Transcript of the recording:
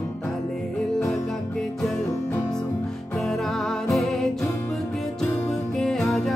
ताले लगा के चल गुमसुम तराने, चुप के चुप के आजा।